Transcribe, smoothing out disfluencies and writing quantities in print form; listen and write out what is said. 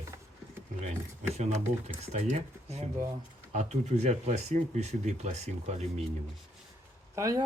Жень, ось на болтик стає сюди. Ну да. А тут взяти пластинку і сюди пластинку алюмінієву. Та я.